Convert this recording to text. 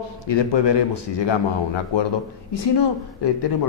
y después veremos si llegamos a un acuerdo. Y si no, tenemos